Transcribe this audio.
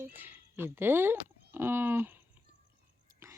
ഇത്.